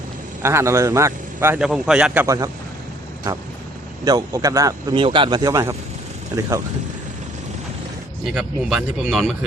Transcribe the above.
อาหารอร่อยมากไปเดี๋ยวผมขออนุญาตกลับก่อนครับ ครับ เดี๋ยวโอกาสหน้ามีโอกาสมาเที่ยวใหม่ครับสวัสดีครับ นี่ครับหมู่บ้านที่ผมนอนเมื่อคืน